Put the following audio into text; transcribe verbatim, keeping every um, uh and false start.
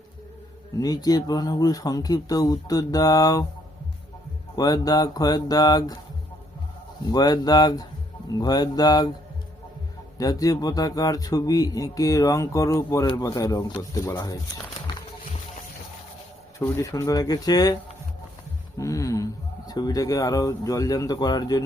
নিচের প্রশ্নগুলি সংক্ষিপ্ত উত্তর দাও। কয়ের দাগ, খয়ের দাগ, গয়ের দাগ, ঘয়ের দাগ। জাতীয় পতাকার ছবি এঁকে রং করো। পরের পাতায় রং করতে বলা হয়েছে। ছবিটি সুন্দর এঁকেছে। হুম, ছবিটাকে আরো জলজ্যান্ত করার জন্য।